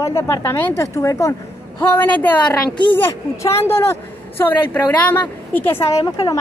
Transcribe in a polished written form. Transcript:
El departamento, estuve con jóvenes de Barranquilla escuchándolos sobre el programa y que sabemos que lo